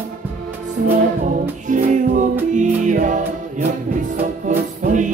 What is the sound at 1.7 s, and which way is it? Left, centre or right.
Music, right.